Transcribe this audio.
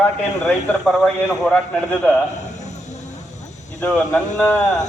ಏನು ರೈತರ ಪರವಾಗಿ ಏನು ಹೋರಾಟ ನಡೆದಿದ, ಇದು ನನ್ನ.